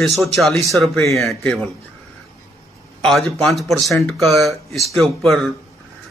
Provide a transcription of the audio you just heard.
640 रुपये हैं केवल। आज 5% का इसके ऊपर।